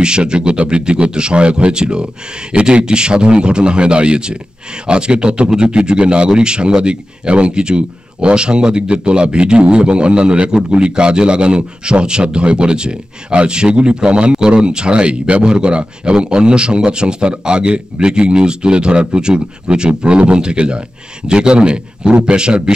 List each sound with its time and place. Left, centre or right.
0.0 s a man's voice: right